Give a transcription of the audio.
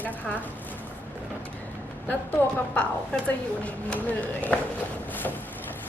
นะคะ แล้วตัวกระเป๋าก็จะอยู่ในนี้เลย